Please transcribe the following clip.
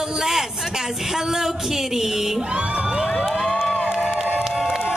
Celeste as Hello Kitty.